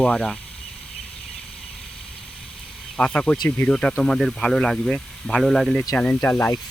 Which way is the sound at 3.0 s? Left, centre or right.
Left.